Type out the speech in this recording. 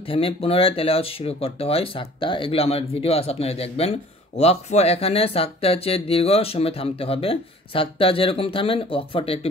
থেমে পুনরায় তেলাওয়াত শুরু করতে হয় সাক্তা। এগুলো আমার ভিডিও আছে, আপনারা দেখবেন। ওয়াকফ এখানে সাক্তার চেয়ে দীর্ঘ সময় থামতে হবে। সাক্তা যেরকম থামেন, ওয়াকফটা একটু।